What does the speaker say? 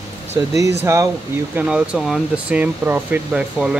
So this is how you can also earn the same profit by following.